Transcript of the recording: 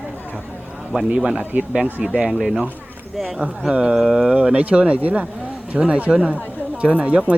ครับ วันนี้วันอาทิตย์แบงค์สีแดงเลยเนาะ แดง เออไหนโชว์หน่อยสิล่ะโชว์หน่อยโชว์หน่อยโชว์หน่อยยกมา